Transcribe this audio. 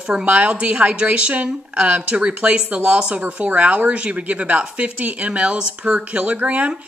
For mild dehydration, to replace the loss over 4 hours, you would give about 50 mLs per kilogram.